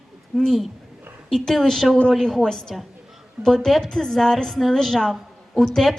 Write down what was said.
Ні. І ти лише у ролі гостя, бо де б ти зараз не лежав, у теплій.